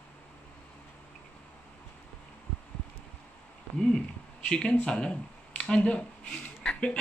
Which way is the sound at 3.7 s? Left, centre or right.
Centre.